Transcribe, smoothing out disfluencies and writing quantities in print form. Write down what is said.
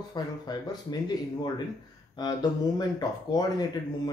Fibers mainly involved in the movement of coordinated movement.